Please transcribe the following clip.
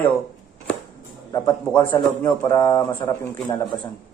Dapat bukal sa loob nyo para masarap yung kinalabasan.